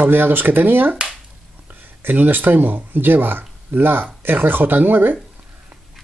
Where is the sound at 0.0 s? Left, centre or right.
Right.